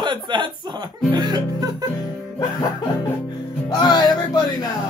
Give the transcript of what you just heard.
That's that song. All right, everybody now.